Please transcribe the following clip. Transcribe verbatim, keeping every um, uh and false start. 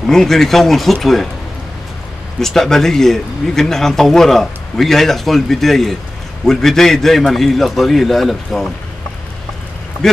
وممكن يكون خطوة مستقبلية يمكن نحن نطورها، وهي هي رح تكون البداية، والبداية دائما هي الأفضلية لها بتكون.